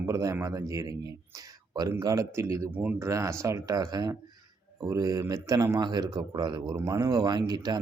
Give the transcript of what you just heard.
சம்பிரதாயமாக தான் செய்கிறீங்க. வருங்காலத்தில் இது போன்ற அசால்ட்டாக ஒரு மெத்தனமாக இருக்கக்கூடாது. ஒரு மனுவை வாங்கிட்டால்.